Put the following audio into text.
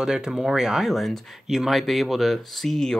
There to Maury Island, you might be able to see.